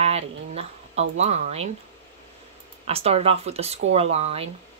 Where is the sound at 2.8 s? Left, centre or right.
Right.